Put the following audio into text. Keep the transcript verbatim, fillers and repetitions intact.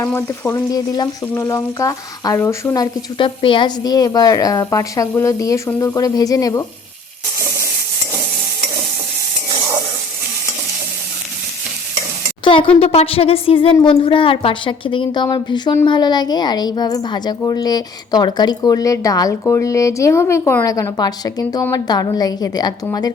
তার মধ্যে ফোড়ন দিয়ে দিলাম শুকনো লঙ্কা আর রসুন আর কিছুটা পেঁয়াজ দিয়ে এবার পাট শাকগুলো দিয়ে সুন্দর করে ভেজে নেব। তো এখন তো পাট শাকের সিজন বন্ধুরা, আর পাট শাক খেতে কিন্তু আমার ভীষণ ভালো লাগে। আর এইভাবে ভাজা করলে, তরকারি করলে, ডাল করলে, যেভাবেই করো না কেন পাট শাক কিন্তু আমার দারুণ লাগে খেতে। আর তোমাদের